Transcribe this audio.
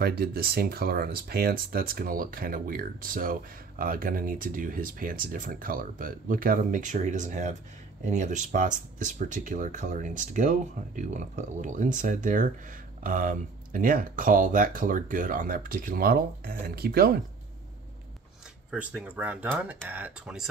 I did the same color on his pants, that's going to look kind of weird. So gonna need to do his pants a different color. But look at him, make sure he doesn't have any other spots that this particular color needs to go. I do want to put a little inside there. And yeah, call that color good on that particular model and keep going. First thing of brown done at 27.